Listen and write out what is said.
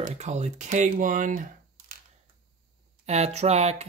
I call it K1, add track.